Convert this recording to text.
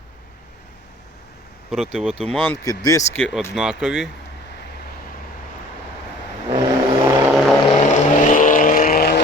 Противотуманки, диски однакові.